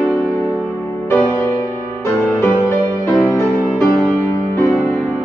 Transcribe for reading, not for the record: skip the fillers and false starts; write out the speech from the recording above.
(no speech)